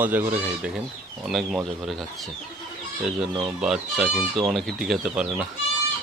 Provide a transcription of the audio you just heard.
মজা করে খাই, দেখেন অনেক মজা করে খাচ্ছে। এই জন্য বাচ্চা কিন্তু অনেকে টিকাতে পারে না।